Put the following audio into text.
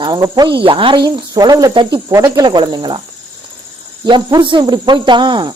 அவங்க போய் யாரையும் சொலவுல தட்டி புடைக்கல குழந்தைங்களா. என் புருஷன் இப்படி போயிட்டான்.